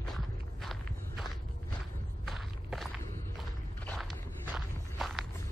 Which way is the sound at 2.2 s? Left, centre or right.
Centre.